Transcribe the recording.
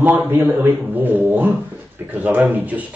Might be a little bit warm because I've only just